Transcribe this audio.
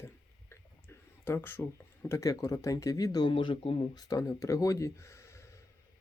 Так що таке коротеньке відео, може, кому стане в пригоді.